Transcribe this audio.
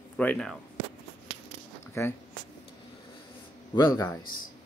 Right now. Okay. Well, guys.